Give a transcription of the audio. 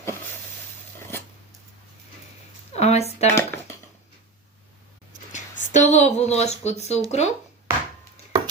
Ось так. Столову ложку цукру.